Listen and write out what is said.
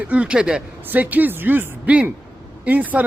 Ülkede 800 bin insanın.